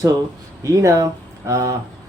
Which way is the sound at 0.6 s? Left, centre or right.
Right.